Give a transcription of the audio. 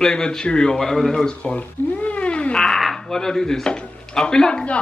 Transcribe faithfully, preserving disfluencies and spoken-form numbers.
Flavored Cheerio, whatever the hell it's called. Mm. Ah, why do I do this? I feel like